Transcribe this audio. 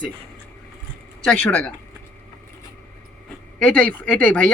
400 টাকা। এটাই এটাই ভাইয়া।